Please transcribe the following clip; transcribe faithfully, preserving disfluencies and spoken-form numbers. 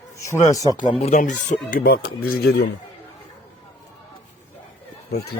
Şuraya saklan. Buradan bir bak biri geliyor mu? Bekle.